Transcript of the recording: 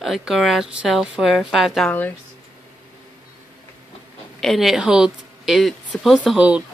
A garage sale for $5. And it's supposed to hold